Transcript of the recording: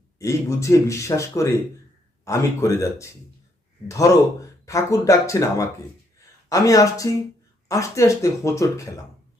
এই বুঝে বিশ্বাস করে আমি করে যাচ্ছি। ধরো ঠাকুর ডাকছেন আমাকে, আমি আসছি, আসতে আসতে হোঁচট খেলাম।